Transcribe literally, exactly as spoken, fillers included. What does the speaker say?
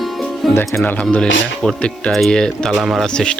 দেখেন আলহামদুলিল্লাহ প্রত্যেকটা ইয়ে তালা মারার চেষ্টা।